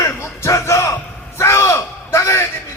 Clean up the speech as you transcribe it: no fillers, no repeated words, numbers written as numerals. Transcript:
뭉쳐서 싸워 나가야 됩니다.